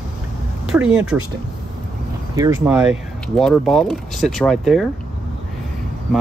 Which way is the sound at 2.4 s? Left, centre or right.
Centre.